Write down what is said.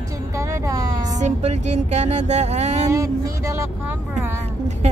In Canada. Simple Jean Canada and Nida La Cambra.